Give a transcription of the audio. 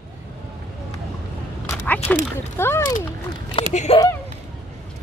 Quá chừng của tôi.